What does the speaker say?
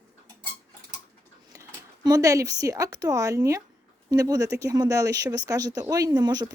Моделі всі актуальні. Не буде таких моделей, що ви скажете: "Ой, не можу.